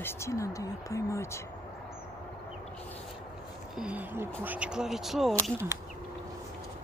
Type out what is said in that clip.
Расти, надо ее поймать. Лягушечек ловить сложно.